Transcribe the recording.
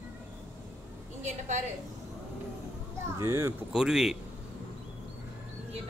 இங்க என்ன பாரு. இது இப்போ குருவி. இங்க என்ன?